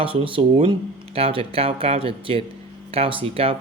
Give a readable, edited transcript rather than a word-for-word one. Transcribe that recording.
900 979 977 949.